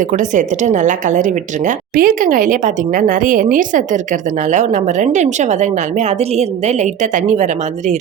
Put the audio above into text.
இது கூட சேர்த்துட்டு நல்லா கலரி விட்டுருங்க. பீர்க்கங்காயிலே பார்த்தீங்கன்னா நிறைய நீர் சத்து இருக்கிறதுனால நம்ம 2 நிமிஷம் வதங்கினாலுமே அதுலேயே இருந்தே லைட்டாக தண்ணி வர மாதிரி.